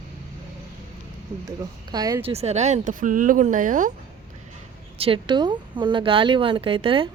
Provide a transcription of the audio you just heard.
ఇదిగో కాయలు చూసారా ఎంత ఫుల్గా ఉన్నాయో. చెట్టు మొన్న గాలి వానకైతే.